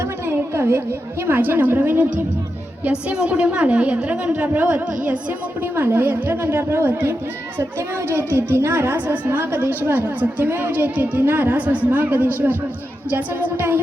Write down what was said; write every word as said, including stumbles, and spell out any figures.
ऐकावे ही माझी नम्र विनंती. यस्य मुकुटिमालय यत्र गंड्रा प्रवती, यस्य मुकुटिमालय यत्र गंड्रा प्रवती, सत्यमेव जयते नारा सस्माक देश भारत, सत्यमेव जयते नारा सस्माक देश भारत. ज्याचा मुकुट आहे.